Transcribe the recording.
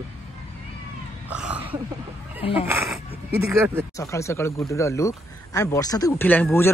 ସକାଳୁ ସକାଳୁ ଗୁଡୁର ଲୁକ୍। ଆମେ ବର୍ଷା ତ ଉଠିଲାଣି ବହୁତ।